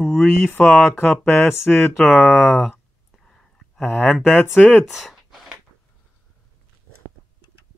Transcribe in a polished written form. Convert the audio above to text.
Reefa capacitor. And that's it.